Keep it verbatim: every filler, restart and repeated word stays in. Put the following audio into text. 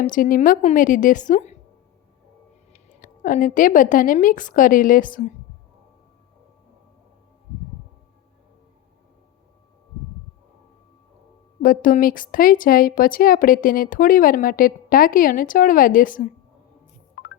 ચમચી નિમક ઉમેરી દેશું અને તે બધાને મિક્સ કરી લેશું. બધું મિક્સ થઈ જાય પછી આપણે તેને થોડીવાર માટે ઢાંકી અને ચડવા દેશું.